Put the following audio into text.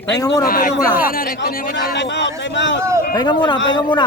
Pahinga muna, pahinga muna. Time out, time out. Pahinga muna, pahinga muna.